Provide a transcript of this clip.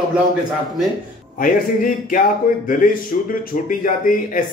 अबलाओं के साथ में। अय्यर सिंह जी, क्या कोई दलित, शूद्र, छोटी जाति,